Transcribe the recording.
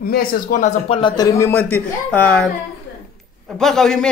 Message कोणाचा पडला तरी मी म्हणते बघा ही.